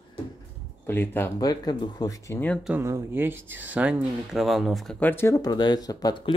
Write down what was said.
Плита Бека, духовки нету, но есть Санни микроволновка. Квартира продается под ключ.